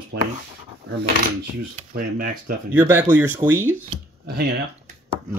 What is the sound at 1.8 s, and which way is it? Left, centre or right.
Speech, right.